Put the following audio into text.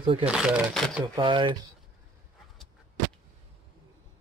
Look at the 605s.